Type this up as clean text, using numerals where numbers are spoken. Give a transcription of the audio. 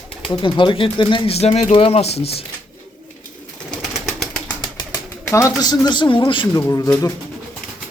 Bakın hareketlerine izlemeye doyamazsınız. Kanat ısındırsın vurur şimdi burada, dur.